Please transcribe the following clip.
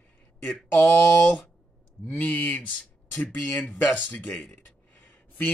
It all needs to be investigated.